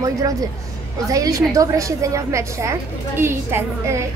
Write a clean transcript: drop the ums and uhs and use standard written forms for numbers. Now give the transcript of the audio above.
Moi drodzy, zajęliśmy dobre siedzenia w metrze i ten.